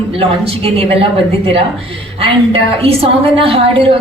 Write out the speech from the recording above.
ಲಾಂಚ್ಗೆ ನೀವೆಲ್ಲ ಬಂದಿದ್ದೀರಾ. ಆ್ಯಂಡ್ ಈ ಸಾಂಗನ್ನು ಹಾಡಿರೋ.